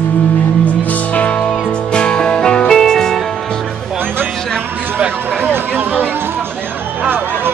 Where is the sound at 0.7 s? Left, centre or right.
Left.